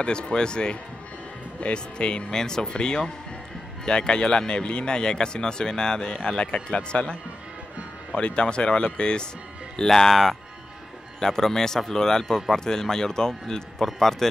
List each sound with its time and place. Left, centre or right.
0.0 s speech: left
9.8 s speech: centre